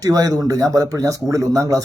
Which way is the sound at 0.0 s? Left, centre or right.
Right.